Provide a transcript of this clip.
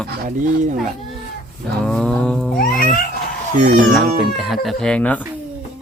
สบายดีน้องล่ะ โอ้ ชื่อหยัง กำลังเป็นแต่ฮักแต่แพงเนาะ ชื่อน